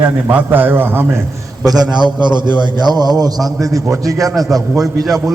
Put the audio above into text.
માતા આવ્યા સામે, બધાને આવકારો દેવાય કે આવો આવો, શાંતિથી પહોંચી ગયા ને? તો કોઈ બીજા બોલે.